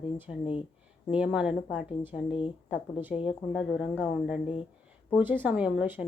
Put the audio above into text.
నియమాలను పాటించండి. తప్పులు చేయకుండా దూరంగా ఉండండి. పూజ సమయంలో శని.